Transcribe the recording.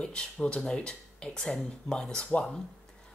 Which will denote xn minus 1.